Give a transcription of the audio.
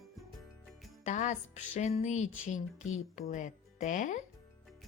Та з пшениченьки плете.